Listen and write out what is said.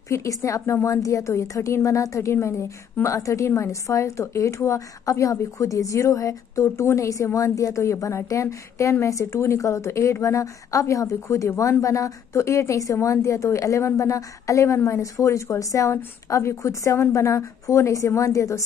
फिर इसने अपना 1 दिया तो ये 13 बना, 13 माइनस 5 तो 8 हुआ। अब यहाँ पे खुद ये 0 है तो 2 ने इसे 1 दिया तो ये बना 10, 10 में से 2 निकालो तो 8 बना। अब यहाँ पे खुद ये 1 बना तो 8 ने इसे 1 दिया तो ये 11 बना, 11 माइनस 4 इक्वल 7। अब ये खुद 7 बना, 4 ने इसे 1 दिया तो।